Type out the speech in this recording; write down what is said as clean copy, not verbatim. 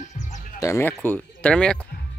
Termiaku. Termiaku.